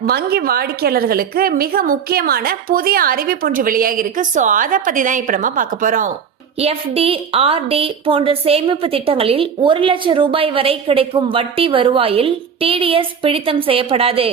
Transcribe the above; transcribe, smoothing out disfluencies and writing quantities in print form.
வங்கி வாடிக்கையாளர்களுக்கு மிக முக்கியமான புதிய அறிவிப்பு ஒன்று வெளியாகி இருக்கு. ஸோ அதை பத்தி தான் இப்ப நம்ம பார்க்க போறோம். FD, RD போன்ற சேமிப்பு திட்டங்களில் 1 லட்சம் ரூபாய் வரை கிடைக்கும் வட்டி வருவாயில் TDS பிடித்தம் செய்யப்படாது.